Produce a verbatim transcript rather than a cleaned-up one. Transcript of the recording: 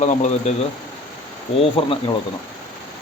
നമ്മളിതിന്റെ ഇത് ഓഫറിന് ഇങ്ങനെ കൊടുക്കുന്നു.